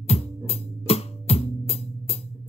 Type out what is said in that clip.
(no speech)